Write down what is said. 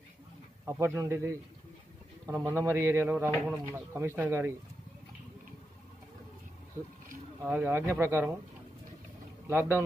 అప్పటి నుండి మన మందమర్రి ఏరియాలో రామగుండం కమిషనర్ గారి ఆజ్ఞ ప్రకారం లాక్డౌన్.